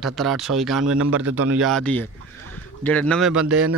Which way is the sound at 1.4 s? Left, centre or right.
Centre.